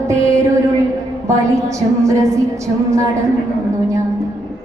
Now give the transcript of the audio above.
തേരുരുൾ വലിച്ചും രസിച്ചും നടന്നു ഞാൻ.